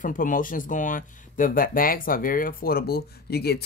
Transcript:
Promotions going. The bags are very affordable. You get